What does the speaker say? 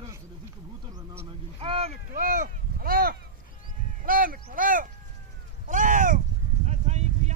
کبوتر دا ناں نہ گھن۔ آ مٹھو، ہلو، ہلو مٹھو، ہلو، ہلو۔